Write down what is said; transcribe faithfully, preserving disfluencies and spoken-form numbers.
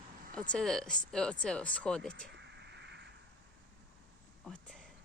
Оце, оце сходить. От.